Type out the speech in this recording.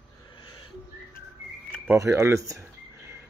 Brauche ich alles.